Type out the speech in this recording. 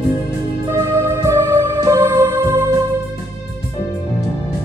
(no speech)